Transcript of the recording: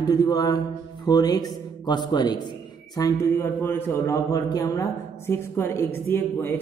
To the power four x cos square x, sine to the power four x, লব হরকে আমরা sec square x দিয়ে।